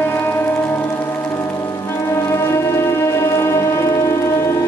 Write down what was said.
(no speech)